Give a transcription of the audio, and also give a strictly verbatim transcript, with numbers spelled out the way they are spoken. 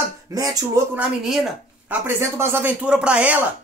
Mete o louco na menina. Apresenta umas aventuras pra ela.